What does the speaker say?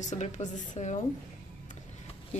Sobreposição.